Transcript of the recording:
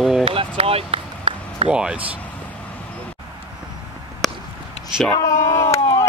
Left tight. Wide. Shot.